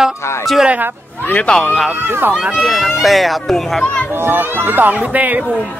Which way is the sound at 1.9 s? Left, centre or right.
Right.